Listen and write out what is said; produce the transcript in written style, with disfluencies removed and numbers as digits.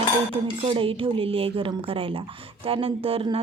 आता इथं मी कढई ठेवलेली आहे गरम करायला. त्यानंतर ना.